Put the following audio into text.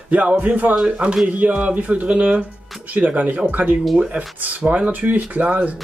Ja, aber auf jeden Fall haben wir hier, wie viel drinne? Steht ja gar nicht. Auch Kategorie F2 natürlich, klar.